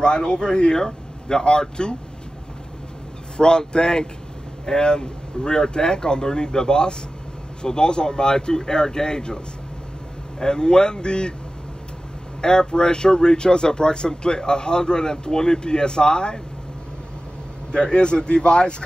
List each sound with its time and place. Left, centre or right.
0.0 s speech: left
3.3 s speech: left
10.4 s speech: left
12.4 s speech: left
17.6 s speech: left